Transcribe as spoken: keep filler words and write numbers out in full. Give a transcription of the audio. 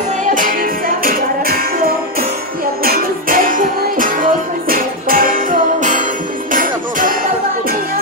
Птица, хорошо. Я буду сдержанной и просто хорошо. Значит, что-то поменялось.